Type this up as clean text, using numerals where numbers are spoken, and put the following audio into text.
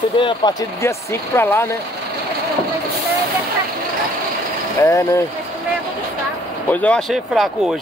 Receber a partir do dia 5 pra lá, né? É, né? Pois eu achei fraco hoje.